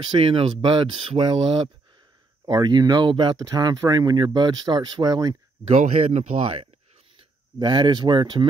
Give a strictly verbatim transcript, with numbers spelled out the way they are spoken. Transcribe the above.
Seeing those buds swell up, or you know about the time frame when your buds start swelling, go ahead and apply it. That is where, to me,